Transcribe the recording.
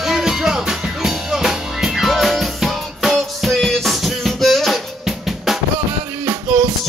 Beat the drum, beat the drum. Well, some folks say it's too big, but it goes.